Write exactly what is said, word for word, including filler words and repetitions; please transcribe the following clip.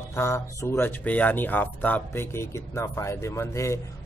था सूरज पे यानी आफताब पे कि कितना फ़ायदेमंद है।